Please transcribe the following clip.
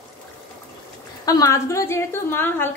আর মাছগুলো যেহেতু মা হালকা